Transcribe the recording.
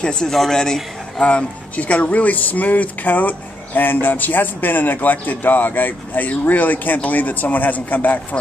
Kisses already. She's got a really smooth coat, and she hasn't been a neglected dog. I really can't believe that someone hasn't come back for